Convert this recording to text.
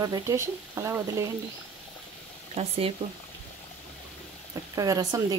పెట్టేసి అలా వదిలేయండి కాసేపు. చక్కగా రసం.